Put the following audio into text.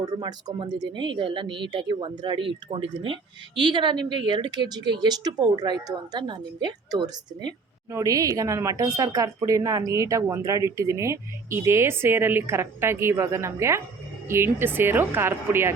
Powder ಮಾಡಿಸ್ಕೊಂಬಂದಿದ್ದೀನಿ. ಈಗ ಎಲ್ಲ ನೀಟಾಗಿ ಒಂದ್ರಾಡಿ ಇಟ್ಕೊಂಡಿದ್ದೀನಿ. ಈಗ ನಾನು ನಿಮಗೆ 2 ಕೆಜಿಗೆ ಎಷ್ಟು ಪೌಡ್ರ್ ಆಯಿತು ಅಂತ ನಾನು ನಿಮಗೆ ತೋರಿಸ್ತೀನಿ. ನೋಡಿ, ಈಗ ನಾನು ಮಟನ್ ಸಾರು ಖಾರದ ಪುಡಿನ ನೀಟಾಗಿ ಒಂದ್ರಾಡಿ ಇಟ್ಟಿದ್ದೀನಿ. ಇದೇ ಸೇರಲ್ಲಿ ಕರೆಕ್ಟಾಗಿ ಇವಾಗ ನಮಗೆ 8 ಸೇರು ಖಾರದ ಪುಡಿ.